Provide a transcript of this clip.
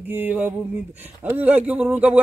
Baba ominto, gaki obororo nkabwate.